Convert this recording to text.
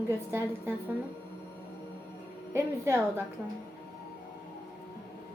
Gösterdikten sonra. Ve müziğe odaklanın.